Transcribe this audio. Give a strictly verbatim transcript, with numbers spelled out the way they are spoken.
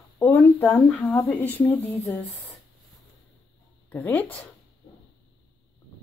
Und dann habe ich mir dieses Gerät.